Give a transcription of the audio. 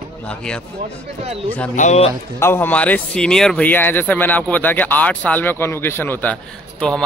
बाकी आप ईशान भैया से मिला सकते हैं। अब हमारे सीनियर भैया हैं, जैसे मैंने आपको बताया कि 8 साल में कॉन्वोकेशन होता है, तो हमारे।